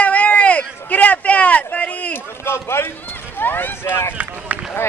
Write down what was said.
Eric! Get at bat, buddy! Let's go, buddy. All right, Zach. All right.